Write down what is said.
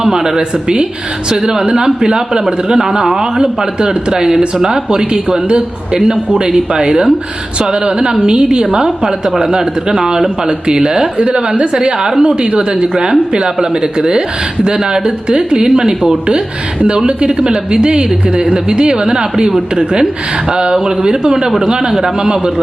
அம்மாவோட recipe. So இதில் வந்து நான் பிலாப்பழம் எடுத்திருக்கேன். நானும் ஆகலும் பழத்தை எடுத்துறாங்கன்னு சொன்னால் பொரிக்கைக்கு வந்து எண்ணம் கூட இனிப்பாயிரும். ஸோ அதில் வந்து நான் மீடியமாக பழுத்த பழம் தான் எடுத்திருக்கேன். நாலும் பழுக்கையில். இதில் வந்து சரியாக 625 கிராம் பிலாப்பழம் இருக்குது. இதை நான் எடுத்து க்ளீன் பண்ணி போட்டு இந்த உள்ளுக்கு இருக்கும் இல்லை விதை இருக்குது, இந்த விதையை வந்து நான் அப்படியே விட்டுருக்கேன். உங்களுக்கு விருப்பம் வேண்டாம் விடுங்க, நாங்கள் அம்மா விடுற.